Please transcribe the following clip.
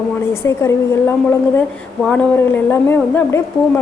இசைக்கருவிகள்லாம் முழங்குது. வானவர்கள் எல்லாமே வந்து அப்படியே பூ.